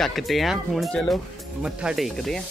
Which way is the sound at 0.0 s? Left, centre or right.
Centre.